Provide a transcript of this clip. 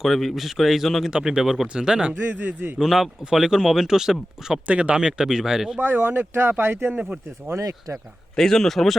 করে, বিশেষ করে এই জন্য কিন্তু আপনি ব্যবহার করতেছেন, তাই না? জি জি জি। লুনা ফলিকর মভেন্টো হচ্ছে সব থেকে দামি একটা বিষ বাইরের। ও ভাই অনেকটা পাইতে এনে পড়তেছে, অনেক টাকা। তো এই জন্য সর্বশেষ।